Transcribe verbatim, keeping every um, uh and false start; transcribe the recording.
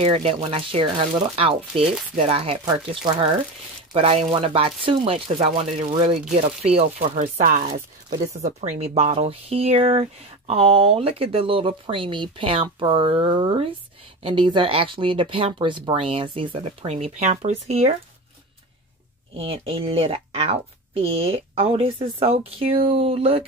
Shared that when I shared her little outfits that I had purchased for her, but I didn't want to buy too much because I wanted to really get a feel for her size. But this is a preemie bottle here. Oh, look at the little preemie Pampers. And these are actually the Pampers brands. These are the preemie Pampers here. And a little outfit. Oh, this is so cute. Look.